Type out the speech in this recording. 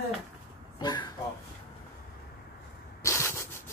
Fuck off.